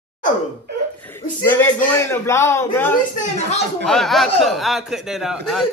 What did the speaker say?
Bro, that going in the vlog, bro. We stay in the house with I cut that out.